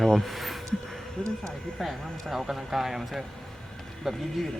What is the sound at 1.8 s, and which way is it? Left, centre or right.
Speech, centre.